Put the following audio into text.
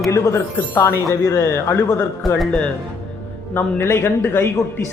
எழுவதற்குத்தானே தவிர அழுவதற்கு அல்ல. நம் நிலை கண்டு கைகொட்டி.